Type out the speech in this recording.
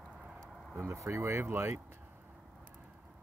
And the Freeway of Light.